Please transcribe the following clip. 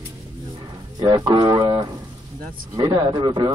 Ja, god middag er det vel blevet.